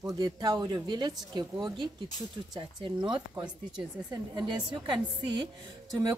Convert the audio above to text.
Bogetaurio Village, Kegogi, Kitutu Chache North constituency. And as you can see, tume